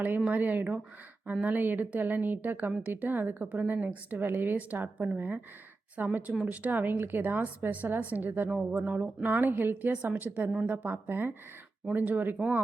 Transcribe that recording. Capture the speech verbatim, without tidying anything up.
பழைய மாதிரி ஆகிடும். அதனால் எடுத்து எல்லாம் நீட்டாக கமுத்திட்டு அதுக்கப்புறம் தான் நெக்ஸ்ட்டு வேலையவே ஸ்டார்ட் பண்ணுவேன். சமைச்சு முடிச்சுட்டு அவங்களுக்கு எதாவது ஸ்பெஷலாக செஞ்சு தரணும் ஒவ்வொரு நாளும். நானும் ஹெல்த்தியாக சமைச்சு தரணுன்னு தான் பார்ப்பேன் முடிஞ்ச வரைக்கும்.